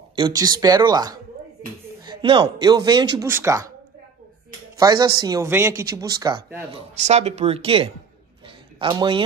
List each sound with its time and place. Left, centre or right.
0.1 s speech: centre
4.7 s speech: centre